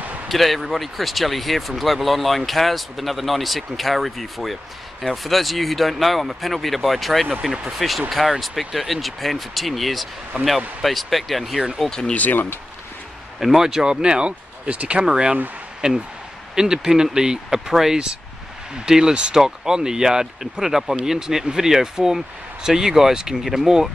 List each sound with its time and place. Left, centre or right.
0.3 s speech: centre
10.3 s speech: right
10.8 s speech: centre
11.5 s speech: centre
11.8 s speech: centre
12.1 s speech: left
13.4 s speech: centre; by 15.0 s right
15.0 s speech: centre